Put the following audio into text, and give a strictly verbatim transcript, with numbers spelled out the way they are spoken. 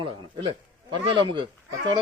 അല്ലേ? പറിച്ചാലോ നമുക്ക്? പച്ചമുളക്.